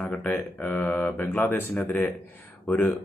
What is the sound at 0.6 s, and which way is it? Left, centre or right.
Speech, left.